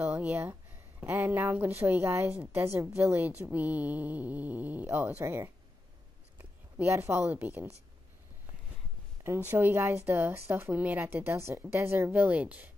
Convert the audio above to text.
So yeah. And now I'm going to show you guys the desert village. Oh, it's right here. We got to follow the beacons. And show you guys the stuff we made at the desert village.